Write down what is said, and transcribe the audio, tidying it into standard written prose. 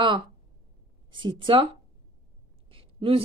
6.